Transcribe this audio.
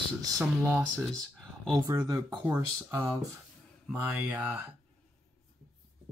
Some losses over the course of my